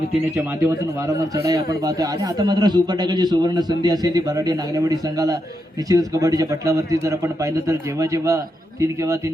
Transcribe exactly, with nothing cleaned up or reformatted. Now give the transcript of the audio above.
तीनच्या माध्यमातून वारंवार चढाई आपण पाहतोय आणि आता मात्र सुपर टॅकलची सुवर्ण संधी असेल ती भराडी नागलेवाडी संघाला. निश्चितच कबड्डीच्या पटलावरती जर आपण पाहिलं तर जेव्हा जेव्हा तीन किंवा तीन.